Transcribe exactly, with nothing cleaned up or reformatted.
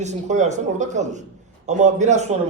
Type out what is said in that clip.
Cisim koyarsan orada kalır. Ama biraz sonra